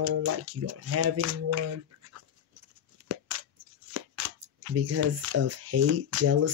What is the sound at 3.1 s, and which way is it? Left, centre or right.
Scissors, right.